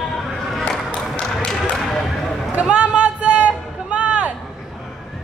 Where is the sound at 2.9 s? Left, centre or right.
Right.